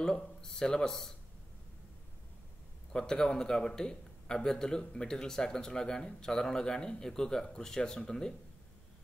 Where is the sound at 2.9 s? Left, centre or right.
Centre.